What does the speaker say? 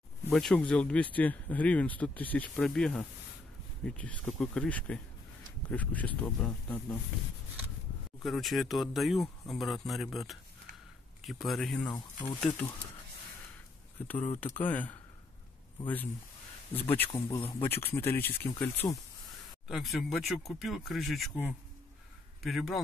Бачок взял 200 гривен, 100 тысяч пробега. Видите, с какой крышкой. Крышку сейчас обратно отдам. Короче, эту отдаю обратно, ребят. Типа оригинал. А вот эту, которая вот такая, возьму. С бачком была. Бачок с металлическим кольцом. Так, все, бачок купил, крышечку перебрал.